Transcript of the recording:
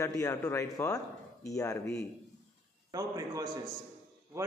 That you have to write for ERV. Now precautions.